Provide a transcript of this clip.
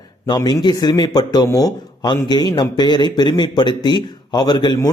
நாம் எங்கே சிறுமைப்பட்டோமோ அங்கே நம் பெயரை பெருமைப்படுத்தி அவர்கள் முன்.